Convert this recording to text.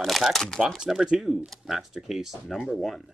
Final pack, box number 2, Master Case number 1.